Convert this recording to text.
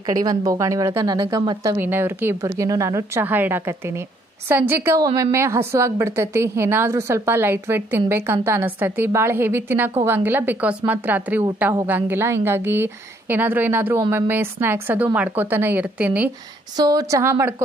ಈ ಕಡೆ ಒಂದು ಬೋಗಾಣಿ ಒಳಗೆ ನನಗೆ ಮತ್ತು ವಿನಯ್ ಅವ್ರಿಗೆ ಇಬ್ಬರಿಗೂ ನಾನು ಚಹಾ ಇಡಾಕತ್ತೀನಿ. ಸಂಜೆಗೆ ಒಮ್ಮೊಮ್ಮೆ ಹಸುವಾಗ್ಬಿಡ್ತೈತಿ, ಏನಾದರೂ ಸ್ವಲ್ಪ ಲೈಟ್ ವೇಟ್ ತಿನ್ಬೇಕಂತ ಅನಿಸ್ತೈತಿ. ಭಾಳ ಹೆವಿ ತಿನ್ನಕ್ಕೆ ಹೋಗಂಗಿಲ್ಲ, because ಮತ್ತು ರಾತ್ರಿ ಊಟ ಹೋಗಂಗಿಲ್ಲ. ಹಿಂಗಾಗಿ ಏನಾದರೂ ಒಮ್ಮೊಮ್ಮೆ ಸ್ನ್ಯಾಕ್ಸ್ ಅದು ಮಾಡ್ಕೋತಾನೆ ಇರ್ತೀನಿ. ಸೊ ಚಹಾ ಮಾಡ್ಕೊ.